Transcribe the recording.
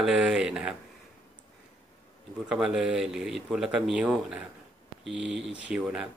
เลยนะครับ Input เข้ามาเลยหรือ Input แล้วก็ Mute นะครับ PEQ นะครับ